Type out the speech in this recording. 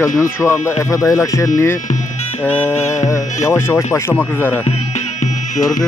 Geldiniz. Şu anda Efe Dayılak Şenliği yavaş yavaş başlamak üzere. Gördüğünüz